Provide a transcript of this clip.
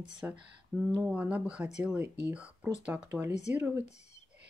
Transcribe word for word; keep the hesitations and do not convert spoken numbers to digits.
Но она бы хотела их просто актуализировать.